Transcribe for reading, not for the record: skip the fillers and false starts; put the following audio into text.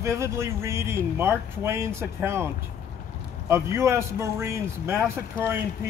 Vividly reading Mark Twain's account of U.S. Marines massacring